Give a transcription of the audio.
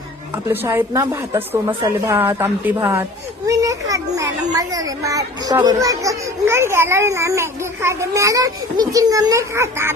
आपल्या शाळेत ना भात असतो, मसाले भात, आमटी भात. मी नाही खात मॅडम मसाले भात. का बरं? घरी गेलो ना मॅगी खाते मॅडम, मी चिंगम नाही खात.